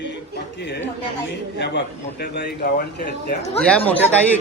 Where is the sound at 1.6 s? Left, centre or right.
Left.